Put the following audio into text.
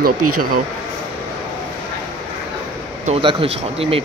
個 B 出口，到底佢藏啲咩？